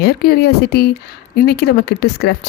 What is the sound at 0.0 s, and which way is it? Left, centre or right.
Speech, left.